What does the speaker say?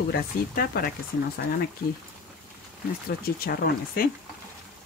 Grasita para que se nos hagan aquí nuestros chicharrones, ¿eh?